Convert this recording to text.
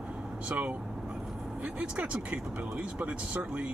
So it's got some capabilities, but it's certainly